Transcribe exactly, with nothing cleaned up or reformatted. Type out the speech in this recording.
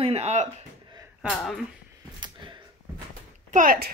Clean up. Um, but